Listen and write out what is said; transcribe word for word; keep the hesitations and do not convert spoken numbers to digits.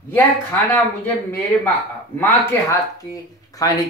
यह खाना मुझे मेरे माँ माँ के हाथ के खाने।